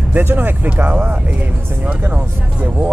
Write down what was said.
De hecho, nos explicaba el señor que nos llevó